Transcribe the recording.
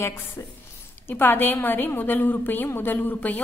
X. இப்போ அதே மாதிரி முதல் உறுப்பையும் முதல் உறுப்பையும்.